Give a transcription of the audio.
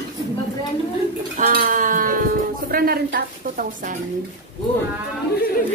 Sobra na rin 2,000.